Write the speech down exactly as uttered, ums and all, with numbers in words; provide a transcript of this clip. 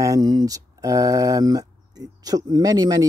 And um, it took many, many